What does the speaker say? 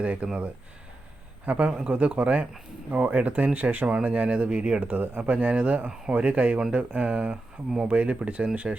ചെയ്തേക്കുന്നത്. അപ്പം ഇത് കുറേ എടുത്തതിന് ശേഷമാണ് ഞാനിത് വീഡിയോ എടുത്തത്. അപ്പം ഞാനിത് ഒരു കൈ കൊണ്ട് മൊബൈൽ പിടിച്ചതിന് ശേഷം.